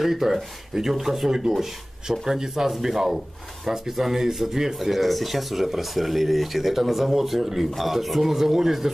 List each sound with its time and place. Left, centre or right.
0.0 s speech: centre